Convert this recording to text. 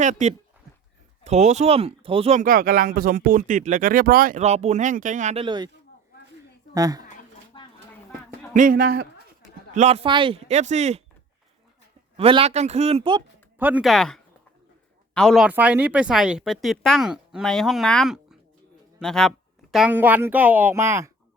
ค่ติด โถส้วม โถส้วมก็กำลังผสมปูนติดแล้วก็เรียบร้อย รอปูนแห้งใช้งานได้เลย นะ นี่นะ หลอดไฟ FC เวลากลางคืนปุ๊บ เพิ่นกะ เอาหลอดไฟนี้ไปใส่ไปติดตั้งในห้องน้ำ นะครับ กลางวันก็เอาออกมา